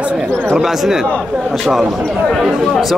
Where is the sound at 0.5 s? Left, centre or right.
Centre.